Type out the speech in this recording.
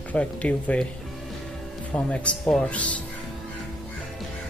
Attractive way from experts.